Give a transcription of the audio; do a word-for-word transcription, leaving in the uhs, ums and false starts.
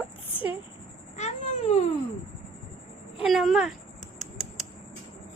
হচ্ছে। হ্যাঁ না মা।